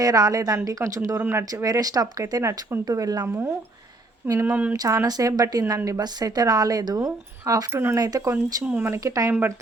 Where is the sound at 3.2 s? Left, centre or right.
Right.